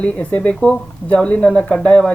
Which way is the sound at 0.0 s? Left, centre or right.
Centre.